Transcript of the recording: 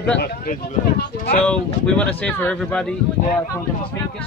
So we want to say for everybody, we are in front of the Sphinx.